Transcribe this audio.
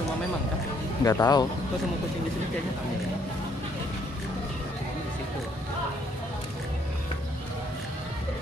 Semua memang kan? Nggak tahu. Kok semua kucing di sini kayaknya hamil ya? Di situ.